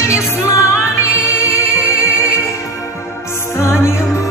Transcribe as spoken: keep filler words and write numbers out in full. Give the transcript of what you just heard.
Не с нами. Встанем.